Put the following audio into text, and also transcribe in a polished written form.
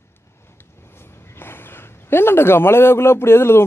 என்னண்டக்கா மழை வேக்குள்ள அப்படி எதில்?